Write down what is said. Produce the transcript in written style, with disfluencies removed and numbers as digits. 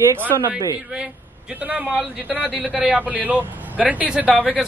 190 190 रुपए। जितना माल जितना दिल करे आप ले लो, गारंटी से दावे के।